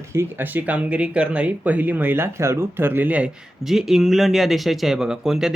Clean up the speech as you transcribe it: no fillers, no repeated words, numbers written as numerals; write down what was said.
ही अशी कामगिरी करणारी पहिली महिला खेळाडू ठरलेली आहे, जी इंग्लंड या देशाची आहे. बघा, कोणत्या?